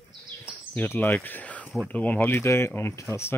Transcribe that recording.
We had like one holiday on Thursday.